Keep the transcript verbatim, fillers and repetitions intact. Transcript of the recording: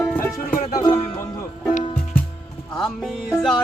তাহলে শুরু করে দাও শামীম বন্ধু। আমি।